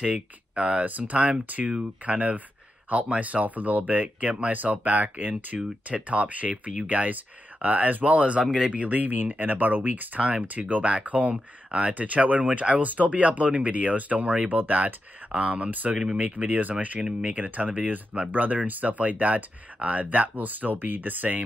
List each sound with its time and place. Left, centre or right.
0.1 s speech: right
0.8 s speech: right
1.1 s speech: right
1.4 s speech: right
1.7 s speech: right
8.4 s speech: centre
8.8 s speech: right
10.6 s speech: right
14.6 s speech: right